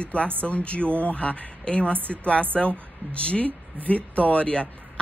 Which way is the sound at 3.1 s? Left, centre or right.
Left.